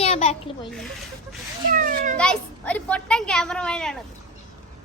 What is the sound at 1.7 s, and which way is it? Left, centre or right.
Cat, right.